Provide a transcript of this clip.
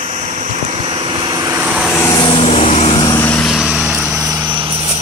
(no speech)